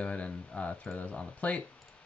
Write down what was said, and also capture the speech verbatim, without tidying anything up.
Go ahead and uh, throw those on the plate.